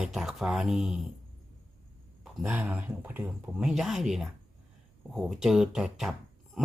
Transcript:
ตากฟ้านี่ ผมได้มาไหมหลวงพ่อเดิม ผมไม่ได้เลยนะ โอ้โหเจอจะจับ